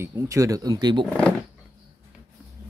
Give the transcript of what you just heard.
Cũng chưa được ưng cây bụng.